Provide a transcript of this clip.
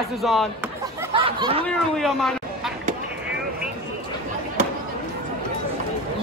Is on. Clearly a minor.